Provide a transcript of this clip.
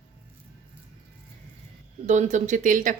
2 चमचे तेल टाक.